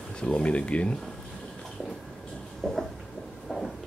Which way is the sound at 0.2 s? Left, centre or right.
Left.